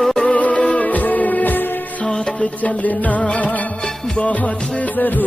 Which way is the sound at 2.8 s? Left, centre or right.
Left.